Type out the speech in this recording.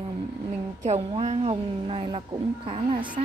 Mình trồng hoa hồng này là cũng khá là sát.